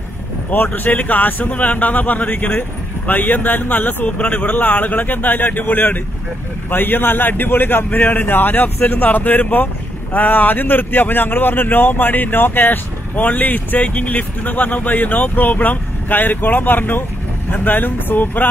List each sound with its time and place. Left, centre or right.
0.5 s speech: left